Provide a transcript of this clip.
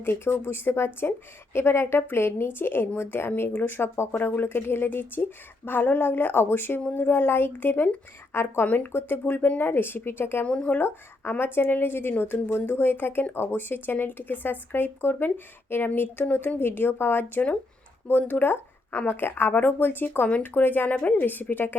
দেখেও বুঝতে পারছেন। এবার একটা প্লেট নিয়েছি, এর মধ্যে আমি এগুলো সব পকোড়াগুলোকে ঢেলে দিচ্ছি। ভালো লাগলে অবশ্যই বন্ধুরা লাইক দেবেন আর কমেন্ট করতে ভুলবেন না রেসিপিটা কেমন হলো। আমার চ্যানেলে যদি নতুন বন্ধু হয়ে থাকেন অবশ্যই চ্যানেলটিকে সাবস্ক্রাইব করবেন এরম নিত্য নতুন ভিডিও পাওয়ার জন্য। বন্ধুরা আমাকে আবারও বলছি, কমেন্ট করে জানাবেন রেসিপিটা।